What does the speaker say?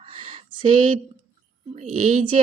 এই যে।